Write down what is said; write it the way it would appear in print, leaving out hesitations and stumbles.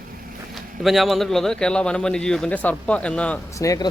ഇപ്പം ഞാൻ വന്നിട്ടുള്ളത് കേരള വനം വന്യജീവി വകുപ്പിന്റെ സർപ്പ എന്ന സ്നേക്.